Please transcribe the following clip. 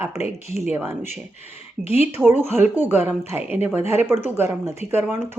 આપણે ઘી લેવાનું છે. ઘી થોડું હલકું ગરમ થાય, એને વધારે પડતું ગરમ નથી કરવાનું.